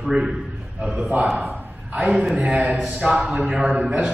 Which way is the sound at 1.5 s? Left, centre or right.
Centre.